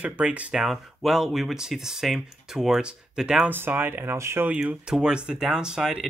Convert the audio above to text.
If it breaks down, well, we would see the same towards the downside, and I'll show you towards the downside. It